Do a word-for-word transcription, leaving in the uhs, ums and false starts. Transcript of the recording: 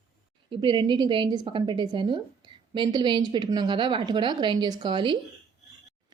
ఇప్పుడు ఈ రెండింటిని గ్రైండ్ చేసి పక్కన పెట్టేశాను. మెంతులు వేయించి పెట్టుకున్నాం కదా, వాటిని కూడా గ్రైండ్ చేసుకోవాలి.